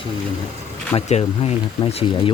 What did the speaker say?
ชีนะฮะมาเจิมให้นะครับแม่ชีอายุ